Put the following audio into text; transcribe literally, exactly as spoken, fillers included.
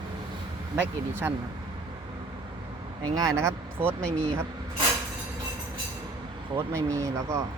Black Edition ครับ ง่ายๆนะครับ โค้ดไม่มีครับ โค้ดไม่มีแล้วก็